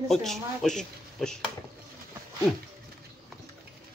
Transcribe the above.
Ush, ush, ush.